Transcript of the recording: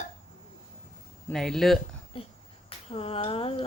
ไหนเลอะ หอ